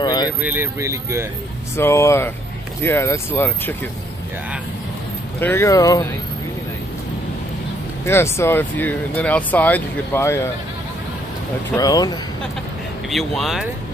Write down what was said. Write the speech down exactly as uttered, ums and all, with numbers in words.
Really, really, really good. So, uh, yeah, that's a lot of chicken. Yeah. There you go. Nice, really nice. Yeah, so if you, and then outside you could buy a, a drone. If you want.